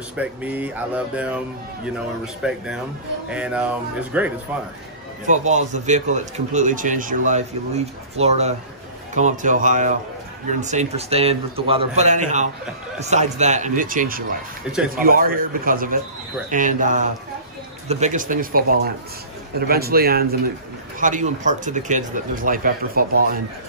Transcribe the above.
Respect me. I love them, and respect them. And it's great. It's fun. Yeah. Football is the vehicle that's completely changed your life. You leave Florida, come up to Ohio. You're insane for staying with the weather. But anyhow, besides that, I mean, it changed your life. It changed my life. You are here because of it. Correct. And the biggest thing is football ends. It eventually ends, and how do you impart to the kids that there's life after football and